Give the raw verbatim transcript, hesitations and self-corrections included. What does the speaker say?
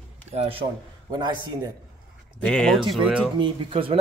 Uh, Sean, when I seen that, it There as well. motivated me because when.